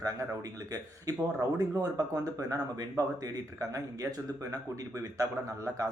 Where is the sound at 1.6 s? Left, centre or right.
Right.